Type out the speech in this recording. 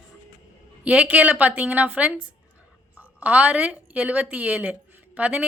ஏகேல பார்த்தீங்கன்னா ஃப்ரெண்ட்ஸ் 6 77 17.